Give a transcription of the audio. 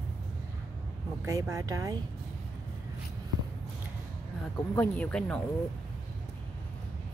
Một cây ba trái. Cũng có nhiều cái nụ.